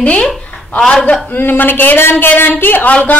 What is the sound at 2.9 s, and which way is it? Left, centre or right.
Speech, left.